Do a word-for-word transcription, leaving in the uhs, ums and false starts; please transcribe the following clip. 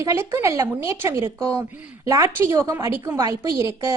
நல்ல முன்னேற்றம் இருக்கும். லாட்ரி யோகம் அடிக்கும் வாய்ப்பு இருக்கு.